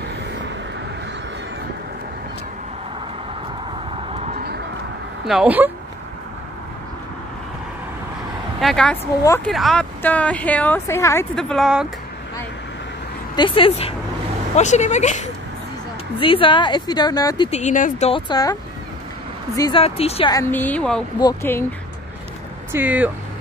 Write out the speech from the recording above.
No. Yeah, guys, we're walking up the hill. Say hi to the vlog. Hi. This is, what's your name again? Ziza. Ziza, if you don't know, Titi Ina's daughter. Ziza, Tisha, and me were walking to